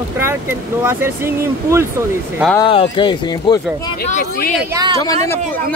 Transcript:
Mostrar que lo va a hacer sin impulso, dice. Ah, ok, sin impulso. Es que sí. Yo mandé una.